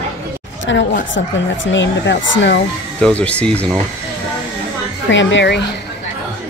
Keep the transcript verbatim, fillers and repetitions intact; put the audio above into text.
I don't want something that's named about snow. Those are seasonal. Cranberry.